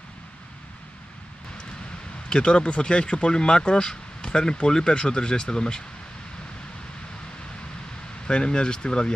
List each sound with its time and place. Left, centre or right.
2.2 s speech: left
8.3 s speech: left